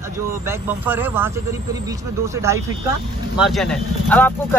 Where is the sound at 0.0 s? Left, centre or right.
Centre.